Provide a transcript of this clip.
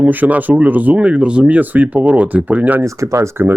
Тому що наш руль розумний, він розуміє свої повороти в порівнянні з китайською.